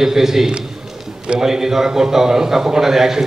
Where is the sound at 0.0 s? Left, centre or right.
Centre.